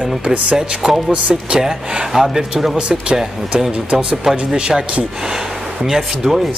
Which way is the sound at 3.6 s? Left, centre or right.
Centre.